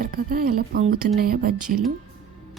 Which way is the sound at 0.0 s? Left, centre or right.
Right.